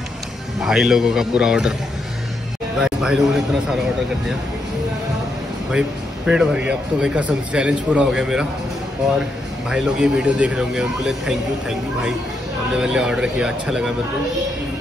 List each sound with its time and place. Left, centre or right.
0.6 s speech: centre
2.8 s speech: centre
5.7 s speech: centre
9.7 s speech: centre
12.7 s speech: centre